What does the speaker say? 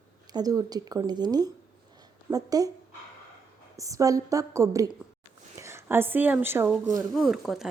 ಅದು ಹುರಿದಿಟ್ಕೊಂಡಿದ್ದೀನಿ. ಮತ್ತು ಸ್ವಲ್ಪ ಕೊಬ್ಬರಿ ಹಸಿ ಅಂಶ ಹೋಗೋವರೆಗೂ ಹುರ್ಕೋತಾ.